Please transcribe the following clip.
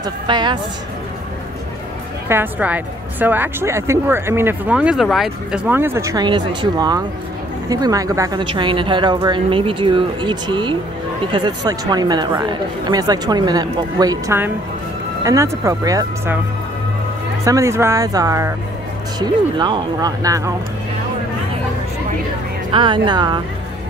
It's a fast, fast ride. So actually, I think we're, I mean, as long as the ride, as long as the train isn't too long, I think we might go back on the train and head over and maybe do ET, because it's like 20-minute ride. I mean, it's like 20-minute wait time, and that's appropriate. So some of these rides are too long right now. No.